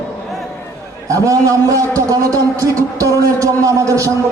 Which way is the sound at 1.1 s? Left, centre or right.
Right.